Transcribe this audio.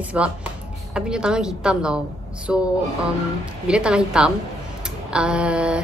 Sebab I punya tangan hitam tau. So bila tangan hitam,